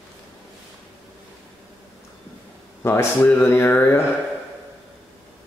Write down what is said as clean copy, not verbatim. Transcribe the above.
Nice living area.